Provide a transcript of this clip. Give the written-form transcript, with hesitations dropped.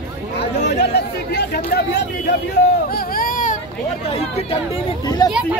आ जाओ, लस्सी पियो, ठंडा पियो, मीठा पियो। और दही की ठंडी मीठी लस्सी।